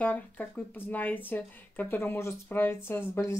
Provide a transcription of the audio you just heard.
Как вы знаете, который может справиться с болезнью.